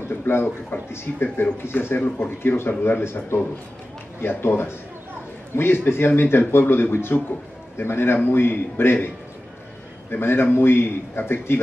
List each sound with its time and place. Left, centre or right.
0.3 s a man's voice: left
10.1 s a man's voice: left